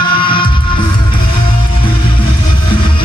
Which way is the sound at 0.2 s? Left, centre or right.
Centre.